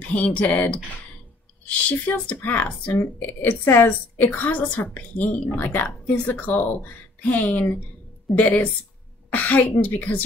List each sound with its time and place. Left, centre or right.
0.1 s a woman's voice: left
9.3 s speech: left